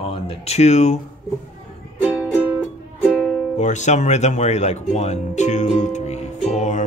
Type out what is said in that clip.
On the 2, or some rhythm where you're like 1, 2, 3, 4,